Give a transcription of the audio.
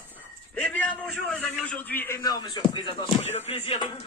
Eh bien bonjour les amis, aujourd'hui, énorme surprise, attention, j'ai le plaisir de vous